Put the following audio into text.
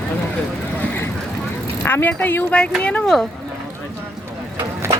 আমি একটা you bike নিয়ে নেবো।